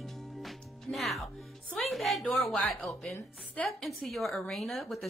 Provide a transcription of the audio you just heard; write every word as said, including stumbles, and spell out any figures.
Now, swing that door wide open, step into your arena with a